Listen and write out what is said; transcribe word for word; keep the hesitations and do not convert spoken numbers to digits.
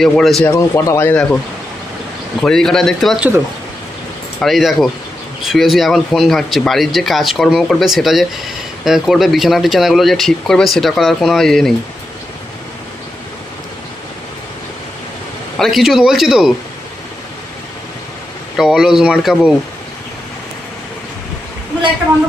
পড়েছে। এখন কটা বাজে দেখো, ঘড়ির কাঁটা দেখতে পাচ্ছ তো? আর এই দেখো শুয়ে শুয়ে এখন ফোন ঘাঁটছে। বাড়ির যে কাজকর্ম করবে সেটা যে করবে, বিছানা টিছানাগুলো যে ঠিক করবে সেটা করার কোনো ইয়ে নেই। আরে কিছু বলছি তো, একটা অলস মার্কা বউ। একটা বন্ধ।